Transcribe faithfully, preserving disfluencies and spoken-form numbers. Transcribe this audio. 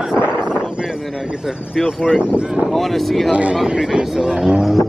A little bit and then I get the feel for it. I want to see how the concrete is. So.